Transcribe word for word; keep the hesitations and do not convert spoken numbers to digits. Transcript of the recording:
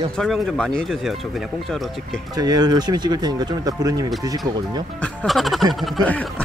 설명 좀 많이 해주세요. 저 그냥 공짜로 찍게. 제가 얘 열심히 찍을 테니까 좀 이따 부르님 이거 드실 거거든요.